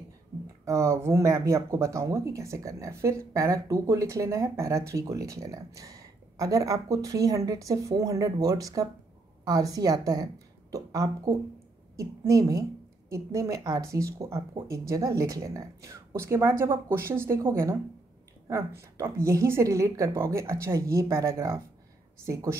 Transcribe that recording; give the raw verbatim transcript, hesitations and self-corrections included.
आ, वो मैं अभी आपको बताऊंगा कि कैसे करना है। फिर पैरा टू को लिख लेना है, पैरा थ्री को लिख लेना है। अगर आपको थ्री हंड्रेड से four hundred words का आरसी आता है तो आपको इतने में इतने में आरसीज को आपको एक जगह लिख लेना है। उसके बाद जब आप क्वेश्चंस देखोगे ना, हाँ, तो आप यहीं से रिलेट कर पाओगे, अच्छा ये पैराग्राफ से क्वेश्चन।